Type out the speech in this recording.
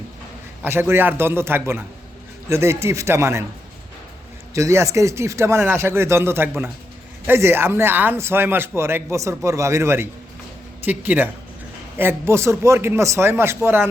আশা করি আর দ্বন্দ্ব থাকবো না যদি এই টিপসটা মানেন। যদি আজকের এই টিপসটা মানেন, আশা করি দ্বন্দ্ব থাকবো না। এই যে আপনি আন 6 মাস পর, 1 বছর পর ভাবির বাড়ি, ঠিক কিনা? 1 বছর পর কিংবা 6 মাস পর আন।